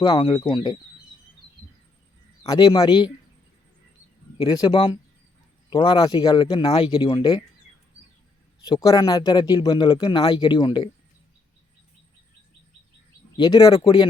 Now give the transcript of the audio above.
அவங்களுக்கு உண்டு. அதே மாதிரி ரிஷபம் துளாராசிக்காரர்களுக்கு நாய்க்கடி உண்டு. சுக்கிர நட்சத்திரத்தில் பிறந்தவர்களுக்கு நாய்க்கடி உண்டு. எதிர்வரக்கூடிய